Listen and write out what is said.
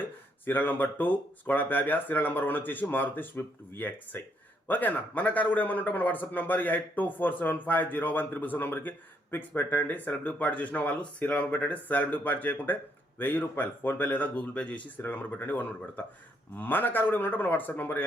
Serial number 2 Skoda Fabia, serial number 1 వచ్చేసి Maruti Swift VXi. ఓకేనా? మన కారు కూడా ఏమన్నా ఉంటే మన వాట్సాప్ నెంబర్ 8247501777 నెంబర్కి పిక్స్ పెట్టండి. సెల్ఫ్ డిపాజిట్ చేసిన వాళ్ళు సీరియల్ నెంబర్ పెట్టండి. సెల్ఫ్ డిపాజిట్ చేయకుంటే 1000 రూపాయలు ఫోన్పే లేదా గూగుల్ పే చేసి సీరియల్ నెంబర్ పెట్టండి, వన్ నెంబర్ పెడతా. మన కారు కూడా ఏమన్నా ఉంటే మన వాట్సాప్ నెంబర్.